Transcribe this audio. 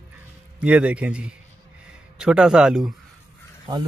ये देखें जी, छोटा सा आलू। आलू।